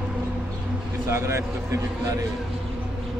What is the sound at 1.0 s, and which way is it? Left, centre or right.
Speech, right.